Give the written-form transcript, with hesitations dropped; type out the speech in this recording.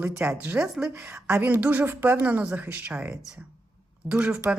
Летять жезли, а він дуже впевнено захищається. Дуже впевнено.